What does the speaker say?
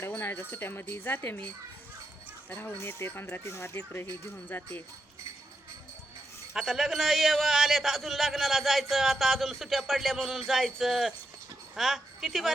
उन्हाळ्याच्या सुट्ट्यामध्ये जाते मी, राहून येते 15-3 वार, लेकरं हे घेऊन जाते. आता लग्न येव आले तर अजून लग्नाला जायचं, आता अजून सुट्या पडल्या म्हणून जायचं. हा किती.